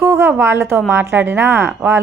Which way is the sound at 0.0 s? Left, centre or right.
Right.